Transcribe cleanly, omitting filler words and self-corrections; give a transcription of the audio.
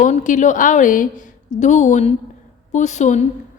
2 kilo आवळे धुवून पुसून.